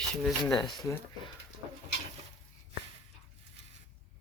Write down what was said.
Ще не знесли.